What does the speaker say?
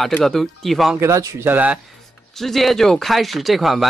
这个地方给它取下来，直接就开始这款玩。